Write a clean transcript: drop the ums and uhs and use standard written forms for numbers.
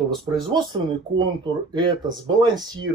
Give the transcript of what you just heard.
Воспроизводственный контур – это сбалансированный.